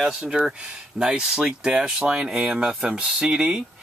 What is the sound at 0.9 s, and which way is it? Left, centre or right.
Speech, centre.